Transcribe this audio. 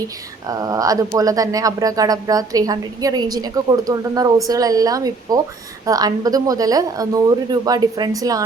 അതുപോലെ തന്നെ അബ്രകഡബ്ര 300 ഈ റേഞ്ചിനൊക്കെ കൊടുത്തുകൊണ്ടിരുന്ന റോസുകളെല്ലാം ഇപ്പോൾ 50 മുതൽ 100 രൂപ ഡിഫറൻസിലാണ്.